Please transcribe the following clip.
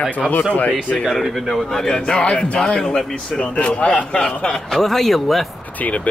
I'm so basic, I don't even know what that is. No, I've not gonna let me sit on that one. No. I love how you left. Patina.